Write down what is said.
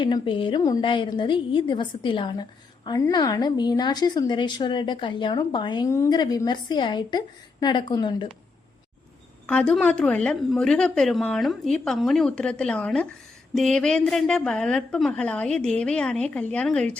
എന്ന പേരും ഉണ്ടായിരുന്നത് ഈ ദിവസത്തിലാണ്. അന്നാണ് മീനാക്ഷി സുന്ദരേശ്വരരുടെ കല്യാണം ഭയങ്കര വിമർശയായിട്ട് നടക്കുന്നുണ്ട്. അതുമാത്രമല്ല, മുരുകപ്പെരുമാനും ഈ പങ്കുനി ഉത്തരത്തിലാണ് ദേവേന്ദ്രന്റെ വളർപ്പ് മകളായ ദേവയാനയെ കല്യാണം കഴിച്ചു.